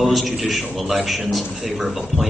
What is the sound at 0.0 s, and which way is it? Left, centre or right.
A man's voice, centre.